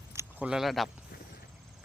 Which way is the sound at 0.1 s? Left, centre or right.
Right.